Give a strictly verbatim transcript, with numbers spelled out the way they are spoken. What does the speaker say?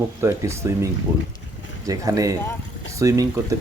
মুক্ত একটি swimming pool, যেখানে সুইমিং করতে।